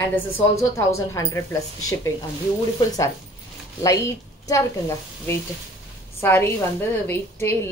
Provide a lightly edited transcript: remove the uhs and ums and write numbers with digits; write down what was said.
And this is also 1100 plus shipping. And beautiful saree. லைட்டாக இருக்குங்க wait. Sorry வந்து வெயிட்டே இல்லை.